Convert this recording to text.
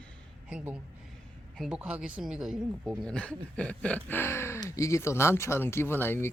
행복하겠습니다. 이런 거 보면 이게 또 난처하는 기분 아닙니까?